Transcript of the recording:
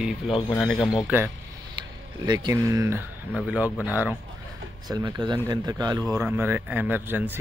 Vlog बनाने का मौका है, लेकिन मैं व्लॉग बना रहा हूँ। असल में कज़न का इंतकाल हुआ और हमारे एमरजेंसी।